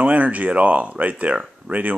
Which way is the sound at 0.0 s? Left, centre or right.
Right.